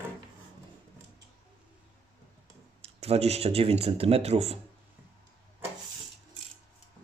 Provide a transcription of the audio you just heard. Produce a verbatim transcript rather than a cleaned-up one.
dwadzieścia dziewięć centymetrów.